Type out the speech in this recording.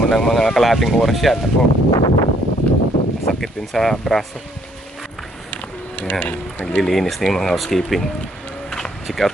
Ng mga kalahating oras yan. Ako, masakit din sa braso. Yan, naglilinis na yung mga housekeeping. Check out.